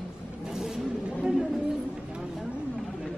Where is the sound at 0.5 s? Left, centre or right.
Centre.